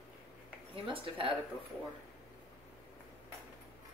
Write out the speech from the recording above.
He must have had it before.